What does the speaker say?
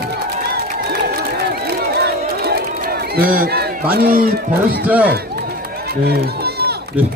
네, 많이 더우시죠? 네.